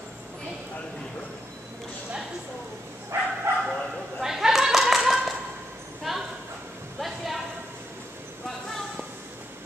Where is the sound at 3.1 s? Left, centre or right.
Right.